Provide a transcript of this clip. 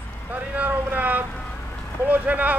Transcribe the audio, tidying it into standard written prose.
Tady narovnat, položená.